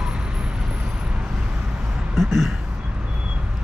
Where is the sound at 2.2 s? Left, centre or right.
Centre.